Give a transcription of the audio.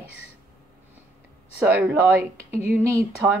So, like, you need time.